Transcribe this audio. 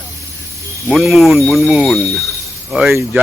মুনমুন মুনমুন ওই।